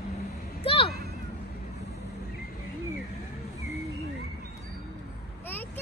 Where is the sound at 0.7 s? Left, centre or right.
Left.